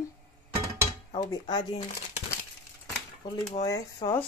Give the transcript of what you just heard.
I will be adding olive oil first.